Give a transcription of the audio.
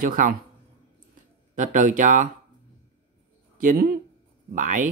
Số 0. Ta trừ cho 9 7.